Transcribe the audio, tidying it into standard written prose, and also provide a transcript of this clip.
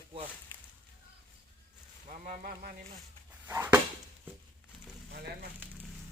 กลัว มามามามานี่มา มาแล้วมา